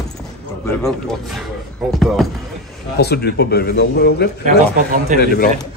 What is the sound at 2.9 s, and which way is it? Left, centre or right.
Speech, left.